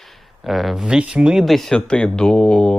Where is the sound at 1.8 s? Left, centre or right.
Left.